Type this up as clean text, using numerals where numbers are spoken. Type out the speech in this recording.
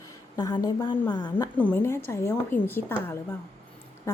นะคะ ได้บ้านมานะหนูไม่แน่ใจเรียกว่าพิมพ์ขี้ตาหรือเปล่า